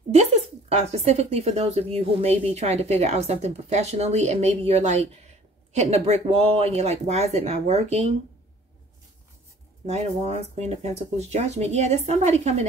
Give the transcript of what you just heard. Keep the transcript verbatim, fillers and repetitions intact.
This is uh, specifically for those of you who may be trying to figure out something professionally, and maybe you're like hitting a brick wall and you're like, why is it not working? Knight of Wands, Queen of Pentacles, Judgment. Yeah, there's somebody coming